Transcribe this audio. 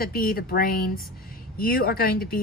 To be the brains. You are going to be